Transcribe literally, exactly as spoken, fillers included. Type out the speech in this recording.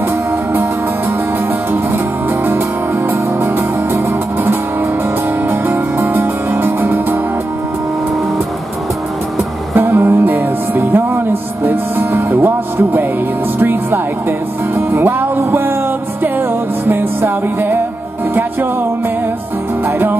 Reminisce the honest bliss that washed away in the streets like this. And while the world is still dismissed, I'll be there to catch your miss. I don't.